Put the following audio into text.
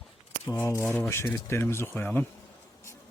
Doğal varroa şeritlerimizi koyalım.